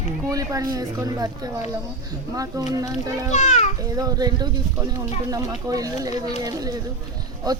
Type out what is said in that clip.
కూలి పని చేసుకొని బతికే వాళ్ళము. మాకు ఉన్నంతలో ఏదో రెంట్ తీసుకొని ఉంటున్నాం. మాకు ఇల్లు లేదు, ఏమి లేదు.